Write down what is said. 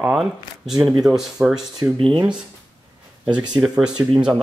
On, which is going to be those first two beams. As you can see, the first two beams on the